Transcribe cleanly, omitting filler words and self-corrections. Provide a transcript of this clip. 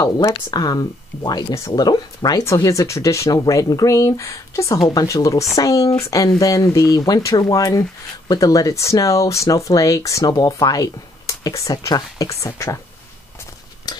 Let's widen this a little, right? So here's a traditional red and green, just a whole bunch of little sayings, and then the winter one with the let it snow, snowflake, snowball fight, etc., etc.